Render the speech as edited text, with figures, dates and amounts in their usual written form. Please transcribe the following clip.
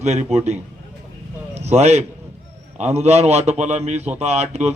Reporting. साहेब, अनुदान वाटपाला मी स्वतः 8 दिवस.